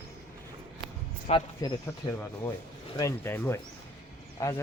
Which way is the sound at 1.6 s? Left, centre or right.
Centre.